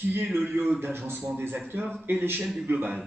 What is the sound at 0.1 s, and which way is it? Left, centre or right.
A man's voice, right.